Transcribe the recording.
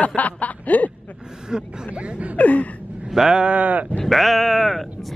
Bah, bah.